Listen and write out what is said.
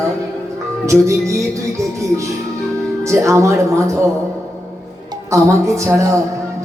যদি গিয়ে তুই দেখিস যে আমার মাধব আমাকে ছাড়া।